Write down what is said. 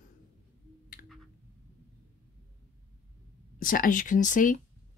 So as you can see,